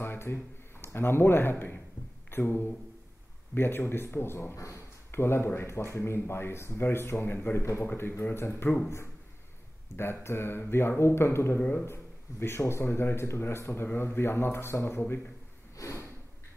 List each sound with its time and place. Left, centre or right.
0.0 s speech: left
3.5 s speech: left
15.7 s a sound: left